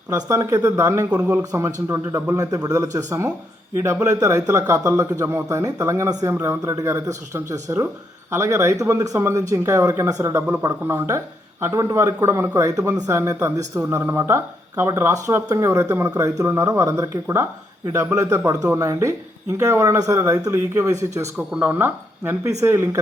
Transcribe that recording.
ప్రస్తుతానికైతే ధాన్యం కొనుగోలుకు సంబంధించినటువంటి డబ్బులను అయితే విడుదల చేశాము. ఈ డబ్బులు అయితే రైతుల ఖాతాల్లోకి జమ అవుతాయని తెలంగాణ సీఎం రేవంత్ రెడ్డి గారు అయితే స్పష్టం చేశారు. అలాగే రైతు బంధుకు సంబంధించి ఇంకా ఎవరికైనా సరే డబ్బులు పడకుండా ఉంటే అటువంటి వారికి కూడా మనకు రైతు బంధు సాయాన్ని అయితే అందిస్తూ ఉన్నారనమాట. కాబట్టి రాష్ట్ర వ్యాప్తంగా ఎవరైతే మనకు రైతులు ఉన్నారో వారందరికీ కూడా ఈ డబ్బులు అయితే పడుతూ ఉన్నాయండి. ఇంకా ఎవరైనా సరే రైతులు ఈకేవైసీ చేసుకోకుండా ఉన్నా ఎన్పిసిఐ లింక్.